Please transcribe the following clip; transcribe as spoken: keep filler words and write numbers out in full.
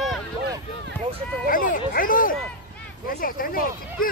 Closer to Omar. Timer, timer. Stand up, stand up.